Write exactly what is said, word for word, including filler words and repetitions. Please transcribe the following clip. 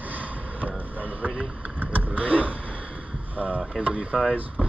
Uh, timer's ready. Everything ready. Uh, hands on your thighs.